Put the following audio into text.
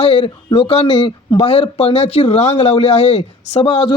बाहेर लोकांनी बाहेर पळण्याची रांग लावली आहे. सभा अजून.